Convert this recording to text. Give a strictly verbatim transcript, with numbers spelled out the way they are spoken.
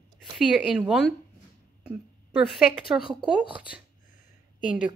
vier in één Perfector gekocht. In de